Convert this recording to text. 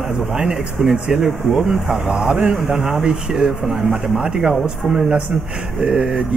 Also reine exponentielle Kurven, Parabeln, und dann habe ich von einem Mathematiker ausfummeln lassen, die